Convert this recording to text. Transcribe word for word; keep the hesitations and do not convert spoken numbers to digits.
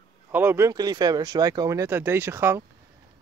Hallo bunkerliefhebbers, wij komen net uit deze gang.